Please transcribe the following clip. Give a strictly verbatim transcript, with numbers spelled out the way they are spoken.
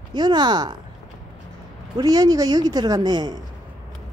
연아, 우리 연이가 여기 들어갔네.